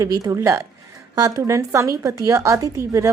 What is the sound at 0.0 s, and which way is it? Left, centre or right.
A woman's voice, right.